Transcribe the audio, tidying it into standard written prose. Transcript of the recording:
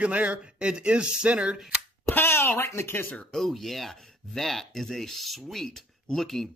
There, it is centered. Pow! Right in the kisser. Oh yeah, that is a sweet looking.